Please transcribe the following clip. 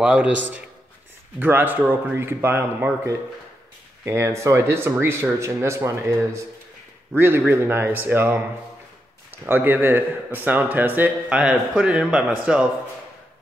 Loudest garage door opener you could buy on the market. And so I did some research, and this one is really, really nice. I'll give it a sound test. I had put it in by myself.